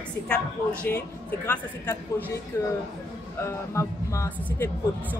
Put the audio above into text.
Ces quatre projets, c'est grâce à ces quatre projets que ma société de production.